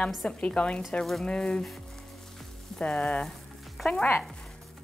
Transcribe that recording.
I'm simply going to remove the cling wrap.